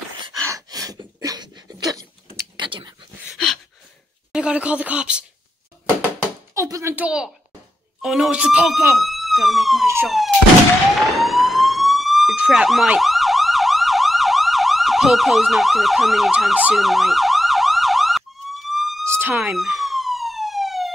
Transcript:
God damn it. I gotta call the cops. Open the door! Oh no, it's the Popo! Gotta make my shot. You're trapped, mate. The Popo's not gonna come anytime soon, mate. It's time.